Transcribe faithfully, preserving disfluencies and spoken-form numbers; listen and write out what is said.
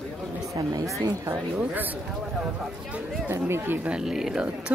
It's amazing how it looks. Let me give a little tour.